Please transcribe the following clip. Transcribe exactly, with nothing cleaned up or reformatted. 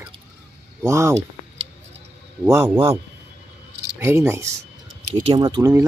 Wow wow wow, very nice. এটি আমরা তুলে নিলাম।